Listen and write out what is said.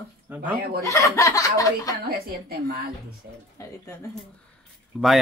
Vaya, ahorita no se siente mal, dice él. Ahorita no. Vaya.